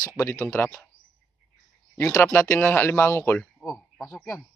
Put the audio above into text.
Pasok ba ditong trap? Yung trap natin na alimango, Kol. Oh, pasok yan.